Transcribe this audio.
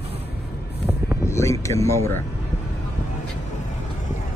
Lincoln Motor.